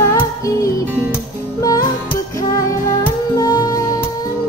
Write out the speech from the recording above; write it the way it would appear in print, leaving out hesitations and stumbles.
Pag-ibig magpakailanman.